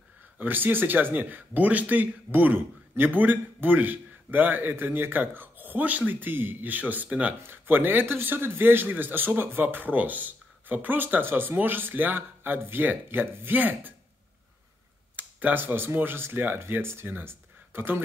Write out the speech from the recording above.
В России сейчас нет. Будешь ты? Буду. Не будет? Будешь. Да, это не как. Хочешь ли ты еще шпинат? Вот, но это все это вежливость, особо вопрос. Вопрос даст возможность для ответа. И ответ даст возможность для ответственности. Потом.